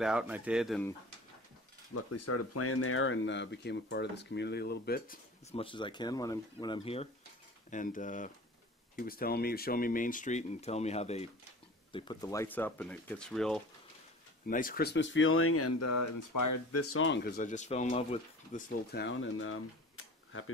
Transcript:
Out, and I did, and luckily started playing there and became a part of this community a little bit, as much as I can when I'm here. And he was telling me, he was showing me Main Street and telling me how they put the lights up, and it gets real nice Christmas feeling, and it inspired this song because I just fell in love with this little town, and happy.